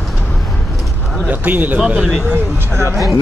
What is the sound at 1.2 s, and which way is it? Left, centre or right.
Speech, right.